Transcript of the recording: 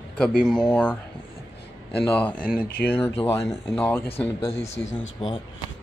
Could be more in the June or July and August in the busy seasons, but.